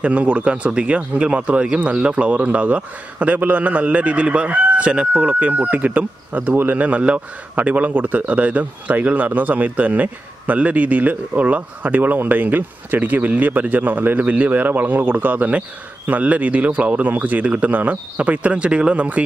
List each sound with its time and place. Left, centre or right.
0.0 s speech: right